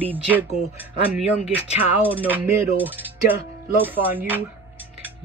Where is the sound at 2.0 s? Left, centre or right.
Centre.